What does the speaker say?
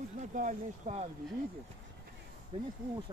На дальней штанге, видишь? Ты не слушай.